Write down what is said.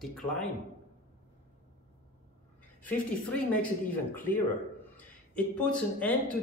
Decline. 53 makes it even clearer. It puts an end to